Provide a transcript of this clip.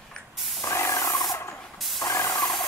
(no speech)